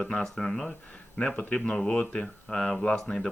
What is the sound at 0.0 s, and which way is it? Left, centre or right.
Speech, centre.